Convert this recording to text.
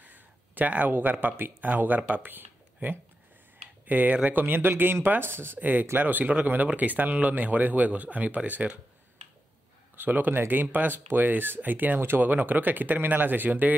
Ya a jugar, papi, a jugar, papi. ¿Sí? Recomiendo el Game Pass. Claro, sí lo recomiendo porque ahí están los mejores juegos, a mi parecer. Solo con el Game Pass, pues ahí tiene mucho juego. Bueno, creo que aquí termina la sesión de